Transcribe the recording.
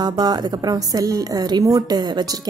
பாபா, அதுக்கப்புறம் செல் ரிமோட் வச்சிருக்கேன்.